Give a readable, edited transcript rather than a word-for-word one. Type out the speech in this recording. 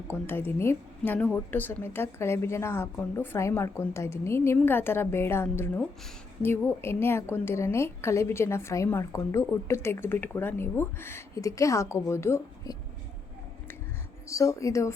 ಹಾಕ್ಕೊತಾ ಇದ್ದೀನಿ. ನಾನು ಹೊಟ್ಟು ಸಮೇತ ಕಡಲೆಬೀಜನ ಹಾಕ್ಕೊಂಡು ಫ್ರೈ ಮಾಡ್ಕೊತಾ ಇದ್ದೀನಿ. ನಿಮ್ಗೆ ಆ ಥರ ಬೇಡ ಅಂದ್ರೂ ನೀವು ಎಣ್ಣೆ ಹಾಕ್ಕೊಂದಿರೇ ಕಡಲೆಬೀಜನ ಫ್ರೈ ಮಾಡಿಕೊಂಡು ಹೊಟ್ಟು ತೆಗೆದುಬಿಟ್ಟು ಕೂಡ ನೀವು ಇದಕ್ಕೆ ಹಾಕೋಬೋದು. ಸೊ ಇದು.